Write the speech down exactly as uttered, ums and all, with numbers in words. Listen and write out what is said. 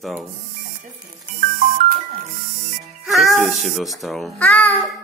Dostal? Čo si ešte dostal?